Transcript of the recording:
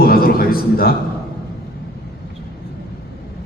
넘어가도록 하겠습니다.